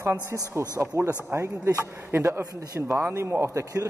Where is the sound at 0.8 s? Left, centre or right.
Right.